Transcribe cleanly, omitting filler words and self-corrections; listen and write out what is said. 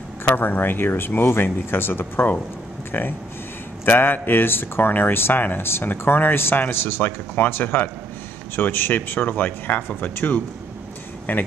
Covering right here is moving because of the probe, okay? That is the coronary sinus, and the coronary sinus is like a Quonset hut. So it's shaped sort of like half of a tube, and it